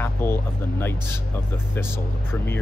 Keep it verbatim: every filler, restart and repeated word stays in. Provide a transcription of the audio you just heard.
Chapel of the Knights of the Thistle, the premier.